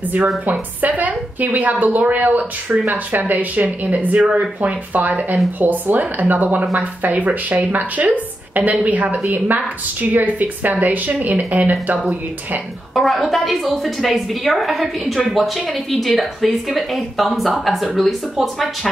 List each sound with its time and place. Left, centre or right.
0.5 s speech: right
4.2 s speech: centre
4.6 s speech: right
12.9 s a woman's voice: centre